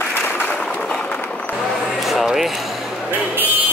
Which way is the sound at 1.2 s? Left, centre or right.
Left.